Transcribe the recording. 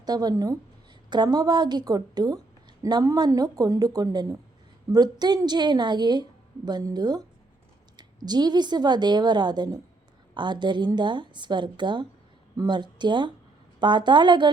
ರಕ್ತವನ್ನು ಕ್ರಮವಾಗಿ ಕೊಟ್ಟು ನಮ್ಮನ್ನು ಕೊಂಡುಕೊಂಡನು. ಮೃತ್ಯುಂಜಯನಾಗಿ ಬಂದು ಜೀವಿಸುವ ದೇವರಾದನು. ಆದ್ದರಿಂದ ಸ್ವರ್ಗ, ಮರ್ತ್ಯ, ಪಾತಾಳಗಳ.